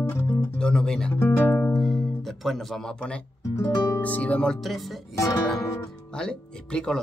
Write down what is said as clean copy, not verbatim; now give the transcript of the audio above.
Do novena. Después nos vamos a poner si bemol 13 y cerramos, ¿vale? Explico.